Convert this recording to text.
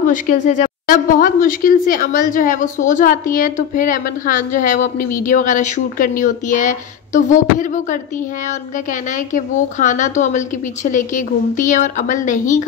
मुश्किल से जब बहुत मुश्किल से अमल जो है वो सो जाती हैं तो फिर ऐमन खान जो है वो अपनी वीडियो वगैरह शूट करनी होती है तो वो फिर वो करती हैं। और उनका कहना है कि वो खाना तो अमल के पीछे लेके घूमती हैं और अमल नहीं।